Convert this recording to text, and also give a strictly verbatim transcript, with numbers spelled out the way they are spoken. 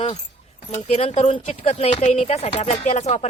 मग ते नंतरून चिटकत नाही, काही नाही, त्यासाठी आपल्याला तेलाचा वापर.